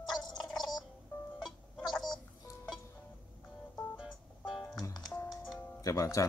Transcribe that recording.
กับอาจารย์